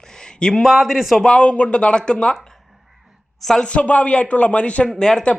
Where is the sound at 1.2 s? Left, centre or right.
Left.